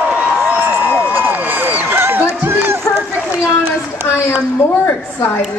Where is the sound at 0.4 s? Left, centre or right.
Right.